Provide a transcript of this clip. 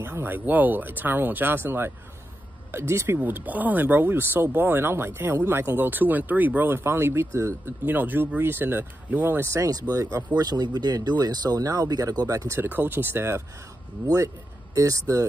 I'm like, whoa, like Tyrone Johnson, like these people was balling, bro. We was so balling. I'm like, damn, we might gonna go 2-3, bro, and finally beat the, you know, Drew Brees and the New Orleans Saints. But unfortunately, we didn't do it. And so now we got to go back into the coaching staff. What is the